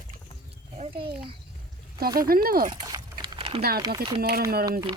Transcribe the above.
তোমাকে ওখানে দেবো? দাঁড়া, তোমাকে একটু নরম নরম দিই।